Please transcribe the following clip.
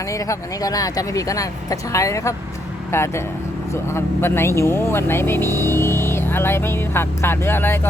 อันนี้นะครับ อันนี้ก็น่าจะไม่ผิดก็น่ากระชายนะครับ ถ้าจะ ส่วนวันไหนหิววันไหนไม่มีอะไรไม่มีผักขาดเหลืออะไรก็